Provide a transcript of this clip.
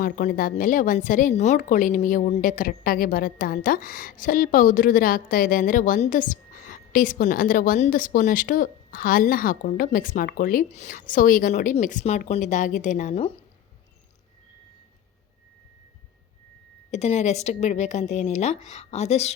ಮಾಡ್ಕೊಂಡಿದ್ದಾದಮೇಲೆ ಒಂದು ಸರಿ ನೋಡ್ಕೊಳ್ಳಿ ನಿಮಗೆ ಉಂಡೆ ಕರೆಕ್ಟಾಗಿ ಬರುತ್ತಾ ಅಂತ. ಸ್ವಲ್ಪ ಉದುರುದುರು ಆಗ್ತಾಯಿದೆ ಅಂದರೆ 1 ಟೀ ಸ್ಪೂನ್ ಅಂದರೆ 1 ಸ್ಪೂನಷ್ಟು ಹಾಲನ್ನ ಹಾಕ್ಕೊಂಡು ಮಿಕ್ಸ್ ಮಾಡ್ಕೊಳ್ಳಿ. ಸೊ ಈಗ ನೋಡಿ, ಮಿಕ್ಸ್ ಮಾಡ್ಕೊಂಡಿದ್ದಾಗಿದೆ. ನಾನು ಇದನ್ನು ರೆಸ್ಟಿಗೆ ಬಿಡಬೇಕಂತ ಏನಿಲ್ಲ, ಆದಷ್ಟು.